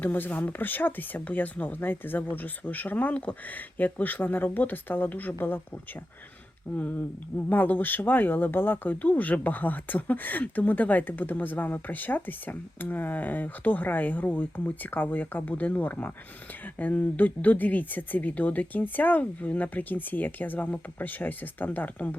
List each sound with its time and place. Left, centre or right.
0.0 s speech: left
6.7 s speech: left